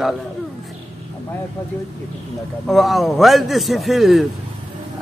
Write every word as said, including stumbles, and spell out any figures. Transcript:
O, o velho de Felipe.